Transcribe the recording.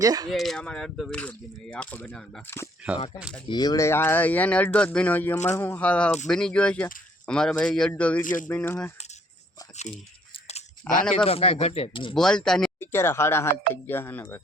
એ અમારે અડધો વિડીયો જ બન્યો, એ આખો બનાવવાનો બાકી. હા. એવડે આ એને અડધો જ બન્યો છે. અમારે શું હા બની ગયો છે. અમારે ભાઈ અડધો વિડીયો જ બન્યો છે. બાકી આને બાકી તો કાંઈ ઘટે જ નહીં. બોલતા નહીં. અત્યારે 7:30 થઈ ગયા છે ને ભાઈ.